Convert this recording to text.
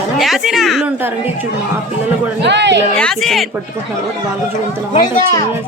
Full ఉంటారండి. చూడు మా పిల్లలు కూడా అండి, పిల్లలు కిడ్స్ పట్టుకుంటున్నారు కాబట్టి వాళ్ళు కూడా ఎంత ఉంటాయి చైన్లు.